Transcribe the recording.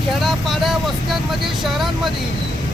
खेडापाड्या वस्त्यांमध्ये, शहरांमध्ये.